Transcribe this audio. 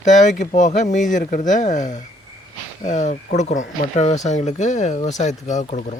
தேவைக்கு போக மீதி இருக்கிறத கொடுக்குறோம். மற்ற விவசாயிகளுக்கு விவசாயத்துக்காக கொடுக்குறோம்.